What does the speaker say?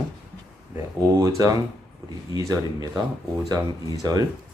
네, 5장 우리 2절입니다. 5장 2절.